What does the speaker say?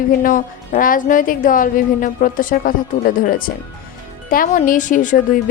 বিভিন্ন রাজনৈতিক দল বিভিন্ন প্রত্যাশার কথা তুলে ধরেছেন। তেমনই শীর্ষ দুই।